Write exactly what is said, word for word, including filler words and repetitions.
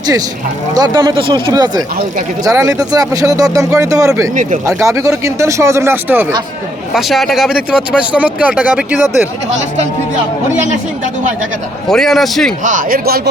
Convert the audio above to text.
পঁচিশ। দরদামে তো সুযোগ সুবিধা আছে, হালকা কিছু। যারা নিতে চায় আপনার সাথে দরদাম করে নিতে পারবে। নিতে পারবে। আর গাভি করে কিনতে হলে সরজমিনে আসতে হবে। পাশে একটা গাভি দেখতে পাচ্ছি ভাই, চমৎকার একটা গাভি, কি জাতের? এটা হলস্টাইন ফ্রিজিয়ান, হরিয়ানা সিং দাদু ভাই, দেখা যাচ্ছে। হরিয়ানা সিং। হ্যাঁ, এর গল্প।